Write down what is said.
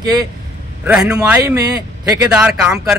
के रहनुमाई में ठेकेदार काम कर।